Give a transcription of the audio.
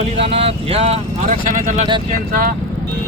बलिदानात, ह्या आरक्षणाच्या लढ्यात त्यांचा.